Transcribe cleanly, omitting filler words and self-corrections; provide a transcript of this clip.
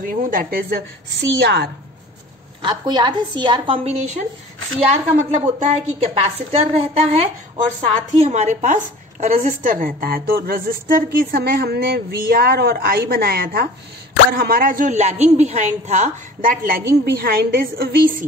रही हूँ, that is CR। आपको याद है CR combination? CR का मतलब होता है कि कैपेसिटर रहता है और साथ ही हमारे पास रेजिस्टर रहता है। तो रेजिस्टर के समय हमने VR और I बनाया था और हमारा जो लैगिंग बिहाइंड था, that lagging behind is VC।